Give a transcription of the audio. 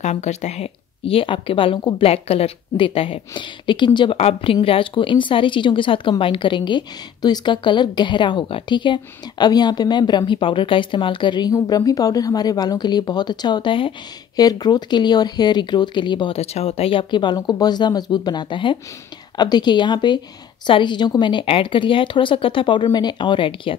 काम करता है, ये आपके बालों को ब्लैक कलर देता है। लेकिन जब आप भृंगराज को इन सारी चीज़ों के साथ कंबाइन करेंगे तो इसका कलर गहरा होगा, ठीक है। अब यहाँ पे मैं ब्रह्मी पाउडर का इस्तेमाल कर रही हूँ। ब्रह्मी पाउडर हमारे बालों के लिए बहुत अच्छा होता है, हेयर ग्रोथ के लिए और हेयर रिग्रोथ के लिए बहुत अच्छा होता है। ये आपके बालों को बहुत ज़्यादा मजबूत बनाता है। अब देखिए यहाँ पे सारी चीज़ों को मैंने ऐड कर लिया है। थोड़ा सा कत्था पाउडर मैंने और ऐड किया।